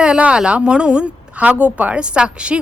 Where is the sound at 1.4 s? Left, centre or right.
Right.